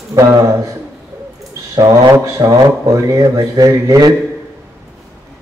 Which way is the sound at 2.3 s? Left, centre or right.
Right.